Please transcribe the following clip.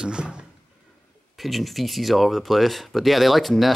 Pigeon feces all over the place. But yeah, they like to nest.